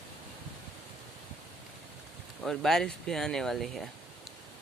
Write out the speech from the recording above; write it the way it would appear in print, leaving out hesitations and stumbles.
और बारिश भी आने वाली है।